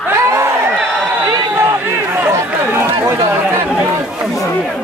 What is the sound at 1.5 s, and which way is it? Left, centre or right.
Speech, right.